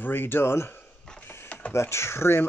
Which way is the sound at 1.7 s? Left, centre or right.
Left.